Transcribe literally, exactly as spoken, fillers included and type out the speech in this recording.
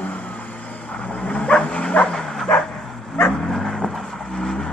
(no speech)